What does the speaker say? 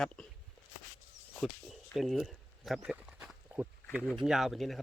ครับ ขุดเป็นครับ ขุดเป็นหลุมยาวแบบนี้นะครับ